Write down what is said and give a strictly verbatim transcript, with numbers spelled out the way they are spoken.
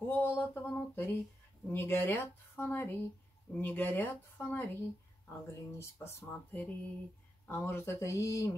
Холод внутри, не горят фонари, не горят фонари, оглянись, посмотри, а может, это имя.